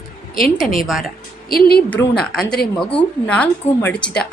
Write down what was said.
ಎಂಟನೇ ವಾರ. ಇಲ್ಲಿ ಭ್ರೂಣ ಅಂದರೆ ಮಗು ನಾಲ್ಕು ಮಡಚಿದ.